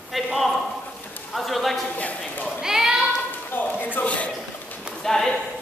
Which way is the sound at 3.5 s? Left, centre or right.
Left.